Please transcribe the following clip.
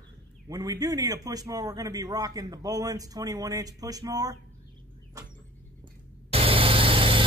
When we do need a push mower, we're going to be rocking the Bolens 21-inch push mower.